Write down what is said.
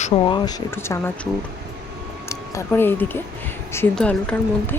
Sauce, একটু চানাচুর। তারপরে এইদিকে সিদ্ধ আলুটার মধ্যে।